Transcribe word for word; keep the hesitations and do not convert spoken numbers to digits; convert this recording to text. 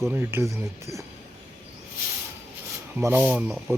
ఇడ్లీ తినిద్ది. మనం ఉన్నాం.